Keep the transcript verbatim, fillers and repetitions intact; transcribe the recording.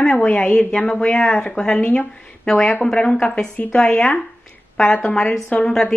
Me voy a ir, ya me voy a recoger al niño. Me voy a comprar un cafecito allá para tomar el sol un ratito.